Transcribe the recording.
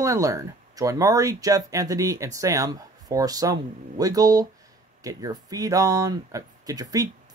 And learn. Join Mari, Jeff, Anthony, and Sam for some wiggle. Get your feet on. Get your feet.